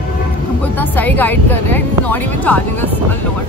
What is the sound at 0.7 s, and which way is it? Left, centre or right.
Speech, centre.